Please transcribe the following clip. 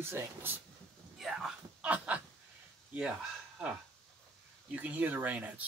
Things. Yeah. Yeah. Huh. You can hear the rain outside.